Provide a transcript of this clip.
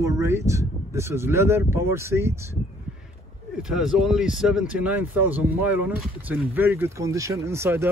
Rate. This is leather power seat. It has only 79,000 miles on it. It's in very good condition inside.